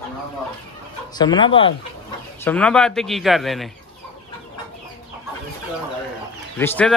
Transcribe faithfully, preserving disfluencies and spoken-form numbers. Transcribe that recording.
समनाबाद। समनाबाद ते की कर रहे ने? रिश्तेदार।